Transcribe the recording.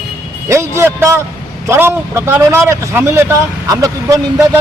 এই যে একটা চরম প্রতারণার একটা সামিল, এটা আমরা তীব্র নিন্দা।